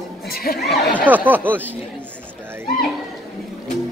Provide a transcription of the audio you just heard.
Oh, Jesus, guy.